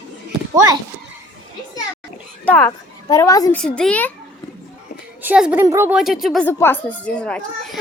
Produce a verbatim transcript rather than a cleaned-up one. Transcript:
Ой. Так, перелазимо сюди. Сейчас будем пробовать оцю безопасность зіграти.